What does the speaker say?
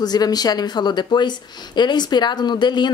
Inclusive a Michelle me falou depois, ele é inspirado no Delina.